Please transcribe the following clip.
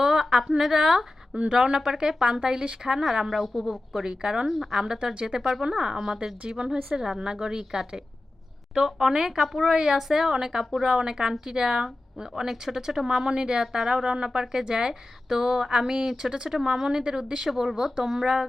তো আপনারা রওনা পার্কে পান্তা ইলিশ খান আর আমরা উপভোগ করি, কারণ আমরা তো আর যেতে পারবো না, আমাদের জীবন হয়েছে রান্নাঘরেই কাটে। তো অনেক আপুরাই আছে, অনেক আপুরা, অনেক আন্টিরা, অনেক ছোট ছোট মামনিরা, তারাও রওনা পার্কে যায়। তো আমি ছোট ছোট মামনিদের উদ্দেশ্যে বলবো, তোমরা